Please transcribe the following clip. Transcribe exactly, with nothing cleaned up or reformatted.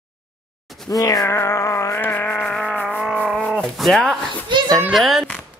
Like that. And then.